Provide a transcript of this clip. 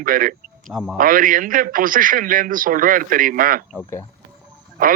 பேரு. ஆமா. அவர் எந்த பொசிஷன்ல இருந்து சொல்றாரு தெரியுமா? ஓகே.